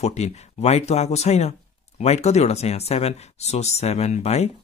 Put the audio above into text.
14। White त आएको छैन। व्हाइट कतिवटा छ यहाँ? 7। So 7 by.